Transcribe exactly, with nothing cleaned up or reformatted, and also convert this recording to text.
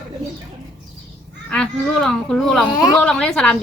อ่ะคุณลูกลองคุณลูกลองคุณลูกลองเล่นสไลม์